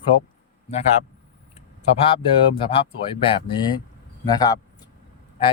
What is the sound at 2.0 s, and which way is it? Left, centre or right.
Speech, centre.